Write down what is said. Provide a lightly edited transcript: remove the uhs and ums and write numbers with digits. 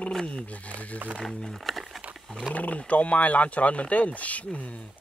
ចូលម៉ាយឡានច្រើនមែនទេ។